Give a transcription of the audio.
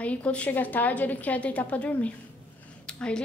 Aí quando chega tarde ele quer deitar pra dormir. Aí ele